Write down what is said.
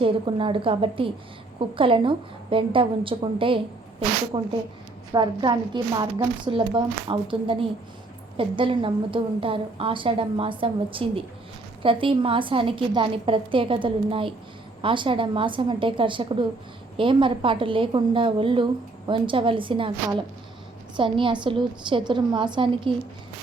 చేరుకున్నాడు కాబట్టి కుక్కలను వెంట ఉంచుకుంటే పెంచుకుంటే స్వర్గానికి మార్గం సులభం అవుతుందని పెద్దలు నమ్ముతూ ఉంటారు. ఆషాఢ మాసం వచ్చింది. ప్రతి మాసానికి దాని ప్రత్యేకతలు ఉన్నాయి. ఆషాఢ మాసం అంటే కర్షకుడు ఏమరపాటు లేకుండా ఒళ్ళు వంచవలసిన కాలం. సన్యాసులు చతుర్మాసానికి.